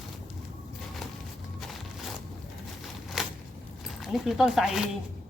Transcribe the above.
อันนี้คือต้นไทร